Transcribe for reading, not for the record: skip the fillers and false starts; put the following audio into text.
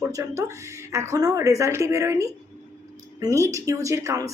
পর্যন্ত এখনও রেজাল্টই বেরোয়নি। নিট ইউজির।